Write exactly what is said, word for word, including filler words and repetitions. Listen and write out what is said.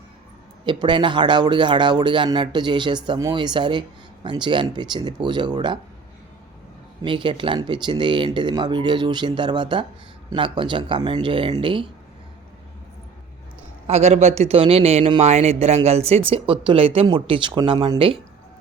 ఎప్పుడైనా హడావుడిగా హడావుడిగా అన్నట్టు చేసేస్తాము. ఈసారి మంచిగా అనిపించింది పూజ కూడా. మీకు ఎట్లా అనిపించింది ఏంటిది మా వీడియో చూసిన తర్వాత నాకు కొంచెం కమెంట్ చేయండి. అగరబత్తితోని నేను మా ఆయన ఇద్దరం కలిసి ఒత్తులైతే ముట్టించుకున్నామండి.